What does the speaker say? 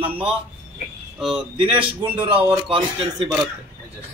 ನಮ್ಮ ದಿನೇಶ್ ಗುಂಡೂರಾವ್ ಅವರ ಕಾನ್ಸ್ಟಿಟ್ಯೂನ್ಸಿ ಬರುತ್ತೆ.